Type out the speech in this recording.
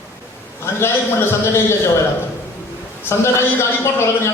आणि डायरेक्ट म्हटलं संध्याकाळी या जेवायला. आता संध्याकाळी गाडी पाठवावं लागेल.